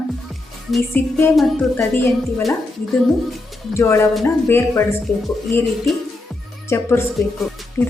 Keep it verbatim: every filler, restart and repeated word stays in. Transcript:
ಈ ಸಿಪ್ಪೆ ಮತ್ತು ತದಿ ಅಂತೀವಲ್ಲ, ಇದನ್ನು ಜೋಳವನ್ನು ಬೇರ್ಪಡಿಸ್ಬೇಕು. ಈ ರೀತಿ ಚಪ್ಪರಿಸ್ಬೇಕು. ಇದು.